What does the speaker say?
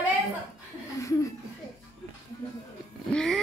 Eso.